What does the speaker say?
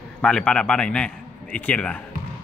Vale, para, Inés. Izquierda.